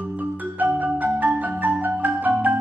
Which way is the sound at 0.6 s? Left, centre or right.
Right.